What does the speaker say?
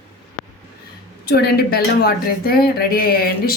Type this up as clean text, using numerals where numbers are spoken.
చూడండి, బెల్లం వాటర్ అయితే రెడీ అయ్యాయండి.